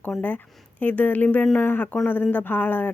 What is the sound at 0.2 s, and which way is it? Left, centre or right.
Speech, left.